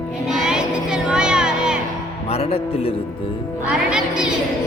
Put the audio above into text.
என்னை அழைத்துச் செல்வாயாக. மரணத்திலிருந்து. மரணத்திலிருந்து.